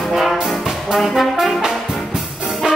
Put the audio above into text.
(no speech)